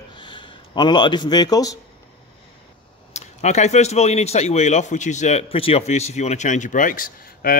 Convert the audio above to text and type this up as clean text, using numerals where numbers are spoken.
on a lot of different vehicles. Okay, first of all, you need to take your wheel off, which is pretty obvious if you want to change your brakes.